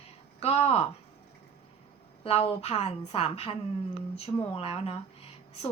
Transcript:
ก็เราผ่าน 3,000 ชั่วโมงแล้วเนาะ